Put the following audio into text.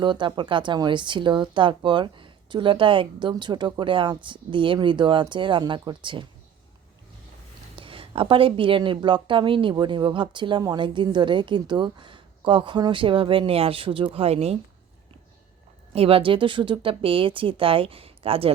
তারপর কাঁচামরিচ ছিল। তারপর চুলাটা একদম ছোট করে আঁচ দিয়ে মৃদু আঁচে রান্না করছে। আবার এই বিরিয়ানির ব্লগটা আমি নিব নিব ভাবছিলাম অনেক দিন ধরে, কিন্তু কখনো সেভাবে নেয়ার সুযোগ হয়নি। এবার যেহেতু সুযোগটা পেয়েছি তাই কাজে।